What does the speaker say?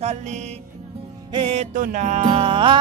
Halik, heto na.